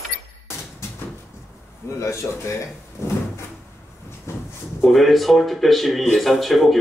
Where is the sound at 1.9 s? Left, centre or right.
Left.